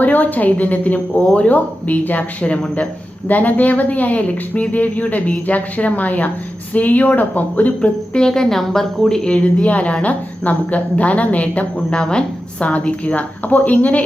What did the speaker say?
ഓരോ ചൈതന്യത്തിനും ഓരോ ബീജാക്ഷരമുണ്ട്. ധനദേവതയായ ലക്ഷ്മി ദേവിയുടെ ബീജാക്ഷരമായ ശ്രീയോടൊപ്പം ഒരു പ്രത്യേക നമ്പർ കൂടി എഴുതിയാലാണ് നമുക്ക് ധനനേട്ടം ഉണ്ടാവാൻ സാധിക്കുക. അപ്പോൾ ഇങ്ങനെ